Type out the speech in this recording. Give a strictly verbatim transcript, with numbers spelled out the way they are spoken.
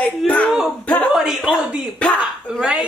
Yo, body on the pop, right?